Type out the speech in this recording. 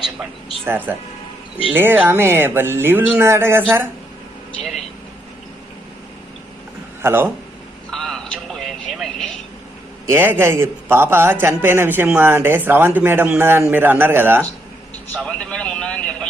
చెప్పండి. Sir sir లేదు, ఆమె లీవ్లు ఉన్నదట కదా సార్. ఏది? హలో. చెప్పు, ఏమైంది? పాప చనిపోయిన విషయం అంటే స్రవంతి మేడం ఉన్నదని మీరు అన్నారు కదా. స్రవంతి మేడం ఉన్నదని చెప్పలే.